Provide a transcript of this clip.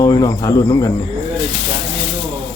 พี่น้องหาลุ้นน้ำกันนี่ เออได้จัดเมนู